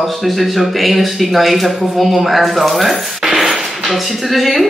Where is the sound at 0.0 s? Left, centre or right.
Centre.